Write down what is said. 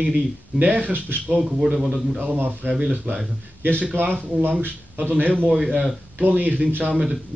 Die nergens besproken worden, want dat moet allemaal vrijwillig blijven. Jesse Klaver onlangs had een heel mooi plan ingediend samen met de